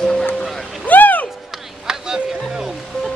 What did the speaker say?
Woo! I love you.